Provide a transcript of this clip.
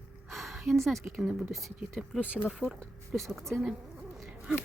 Я не знаю, скільки вони будуть сидіти. Плюс Сілафорт, плюс вакцини.